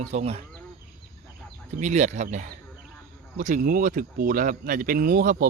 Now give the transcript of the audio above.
ทรงอ่ะ จะมีเลือดครับเนี่ย บ่ถึงงูก็ถึกปูแล้วครับ น่าจะเป็นงูครับผม